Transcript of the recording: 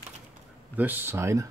This side.